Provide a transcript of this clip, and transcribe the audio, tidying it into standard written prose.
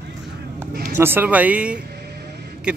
नसर भाई।